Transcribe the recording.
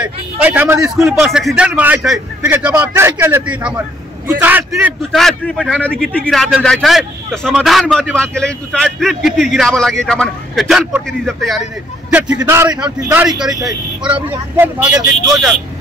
एहिठाम school bus accident भए छै तकर जवाबदेही के लेतै? एहिठाम दू चारि ट्रिप एहिठाम यदि गिट्टी गिरा देल जाइ छै तऽ समाधान भऽ बात के, लेकिन दू चारि ट्रिप गिट्टी गिराबऽ लागी एहिठाम के जनप्रतिनिधि सब तैयारी नहि, जे ठेकेदार एहिठाम ठेकेदारी करै छै और अभी एक्सीडेंट भऽ गेल छै डोजर।